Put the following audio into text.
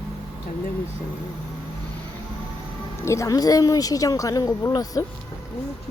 남대문 시장이야. 얘 남대문 시장 가는 거 몰랐어? 몰랐지.